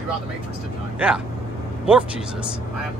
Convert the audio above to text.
You out the Matrix, didn't I? Yeah. Morph Jesus. I am.